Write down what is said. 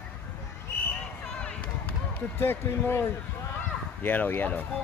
Good tackling, Laurie. Yellow, yellow.